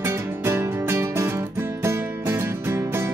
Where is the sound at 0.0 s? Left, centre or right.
Right.